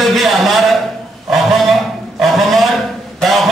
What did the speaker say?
আমাৰ অসমৰ।